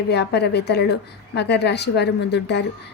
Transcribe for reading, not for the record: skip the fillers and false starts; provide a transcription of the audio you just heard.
వ్యాపారవేత్తలలో మకర రాశి వారు ముందుంటారు.